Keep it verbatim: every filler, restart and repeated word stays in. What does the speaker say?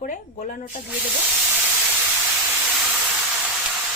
করে গোলানোটা দিয়ে দেবো।